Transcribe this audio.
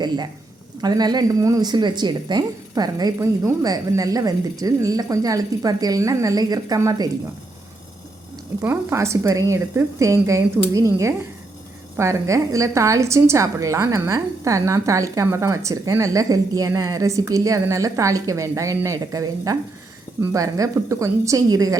இல்லை, அதனால் 2-3 விசில் வச்சு எடுத்தேன். பாருங்கள், இப்போ இதுவும் நல்லா வெந்துட்டு நல்லா கொஞ்சம் அழுத்தி பார்த்தீங்கன்னா நல்லா இறுக்கமாக தெரியும். இப்போ பாசிப்பறையும் எடுத்து தேங்காயும் தூவி நீங்கள் பாருங்கள். இதில் தாளிச்சும் சாப்பிடலாம். நான் தாளிக்காமல் தான் வச்சுருக்கேன். நல்ல ஹெல்த்தியான ரெசிபி இல்லையா, அதனால் தாளிக்க வேண்டாம், எண்ணெய் எடுக்க வேண்டாம். பாருங்கள், புட்டு கொஞ்சம் இறுகலை.